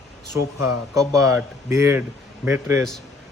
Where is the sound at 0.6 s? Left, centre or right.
Centre.